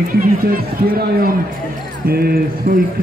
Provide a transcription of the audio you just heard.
Kibice wspierają swoich.